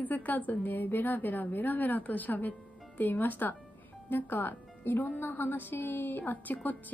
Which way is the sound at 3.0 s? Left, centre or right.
Left.